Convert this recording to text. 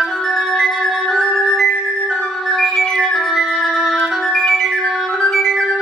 (no speech)